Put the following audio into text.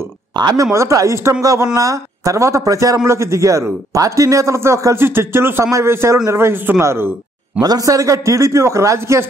ఆమె మొదట అయిష్టంగా ఉన్నా తర్వాత ప్రచారంలోకి దిగారు. పార్టీ నేతలతో కలిసి చర్చలు, సమావేశాలు నిర్వహిస్తున్నారు. మొదటిసారిగా టీడీపీ ఒక రాజకీయ